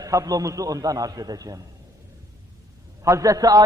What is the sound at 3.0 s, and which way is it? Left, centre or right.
Speech, right.